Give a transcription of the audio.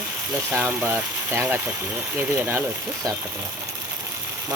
இல்லை சாம்பார், தேங்காய் சட்னி எது வேணாலும் வச்சு சாப்பிட்டுக்கலாம்.